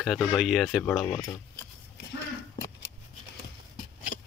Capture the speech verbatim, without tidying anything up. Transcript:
है तो भाई ये ऐसे पड़ा हुआ था।